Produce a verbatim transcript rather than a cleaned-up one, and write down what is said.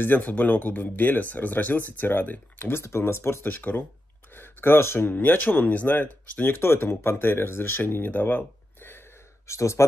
Президент футбольного клуба «Велес» разразился тирадой, выступил на спортс точка ру, сказал, что ни о чем он не знает, что никто этому «Пантере» разрешения не давал, что с